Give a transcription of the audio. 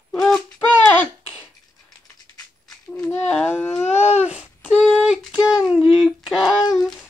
We're back. Now let's do it again, you guys.